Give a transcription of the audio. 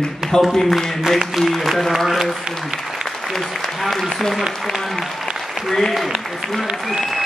Helping me and making me a better artist and just having so much fun creating. It's.